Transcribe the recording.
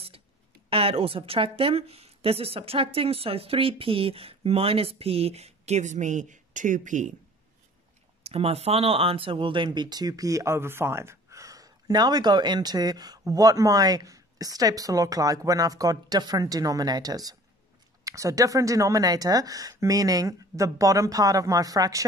Add or subtract them. This is subtracting, so 3p minus p gives me 2p. And my final answer will then be 2p over 5. Now we go into what my steps look like when I've got different denominators. So different denominator, meaning the bottom part of my fraction.